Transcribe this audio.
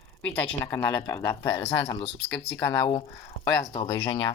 Witajcie na kanale Prawda.pl. Zachęcam do subskrypcji kanału oraz do obejrzenia.